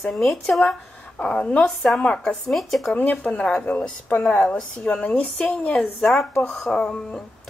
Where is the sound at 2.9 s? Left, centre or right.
Left.